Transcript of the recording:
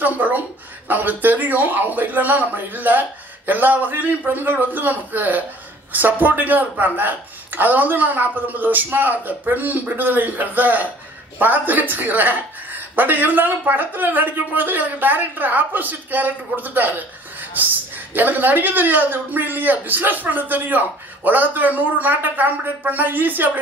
கஷ்டங்களும் நமக்கு தெரியும். அவங்க இல்லைன்னா நம்ம இல்லை. எல்லா வகையிலையும் பெண்கள் வந்து நமக்கு சப்போர்ட்டிங்காக இருப்பாங்க. அதை வந்து நான் 40-50 வருஷமாக அந்த பெண் விடுதலைங்கிறத பார்த்துக்கிட்டு இருக்கிறேன். பட் இருந்தாலும் படத்தில் நடிக்கும் போது எனக்கு director opposite character கொடுத்துட்டாரு. எனக்கு நடிக்க தெரியாது உண்மையிலேயே, பிஸ்னஸ் பண்ண தெரியும். உலகத்தில் 100 நாட்டை காம்படேட் பண்ணால் ஈஸியாக.